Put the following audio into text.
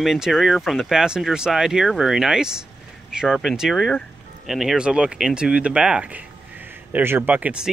Interior from the passenger side here, very nice. Sharp interior. And here's a look into the back. There's your bucket seat.